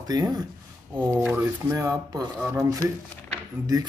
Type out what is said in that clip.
हैं और इसमें आप आराम से देख।